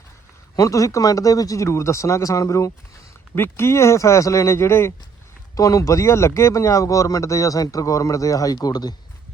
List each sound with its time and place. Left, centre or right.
0.5 s speech: left
3.3 s speech: left
5.5 s speech: left